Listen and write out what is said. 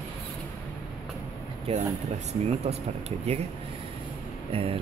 Quedan 3 minutos para que llegue.